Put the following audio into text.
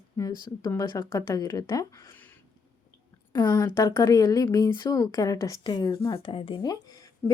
ತುಂಬ ಸಖತ್ತಾಗಿರುತ್ತೆ. ತರಕಾರಿಯಲ್ಲಿ beans, carrot ಅಷ್ಟೇ ಯೂಸ್ ಮಾಡ್ತಾಯಿದ್ದೀನಿ.